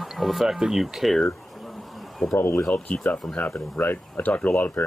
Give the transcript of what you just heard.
Well, the fact that you care will probably help keep that from happening, right? I talk to a lot of parents.